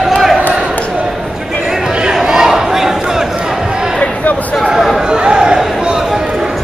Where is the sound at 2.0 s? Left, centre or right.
Centre.